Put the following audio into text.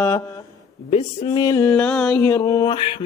بسم الله الرحمن.